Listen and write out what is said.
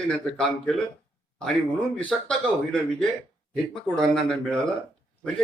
देण्याचं काम केलं आणि म्हणून निसटता का होईना विजय हिकमत उढाणांना मिळाला. म्हणजे.